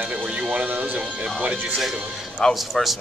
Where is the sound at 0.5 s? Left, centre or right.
Right.